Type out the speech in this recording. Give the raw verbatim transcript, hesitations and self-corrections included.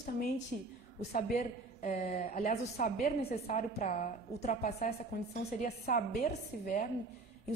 Justamente o saber, é, aliás, o saber necessário para ultrapassar essa condição seria saber-se verme. E o